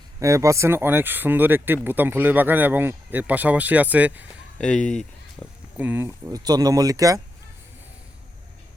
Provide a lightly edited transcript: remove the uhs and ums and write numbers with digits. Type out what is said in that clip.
পাচ্ছেন অনেক সুন্দর একটি বোতাম ফুলের বাগান এবং এর পাশাপাশি আছে এই চন্দ্রমল্লিকা।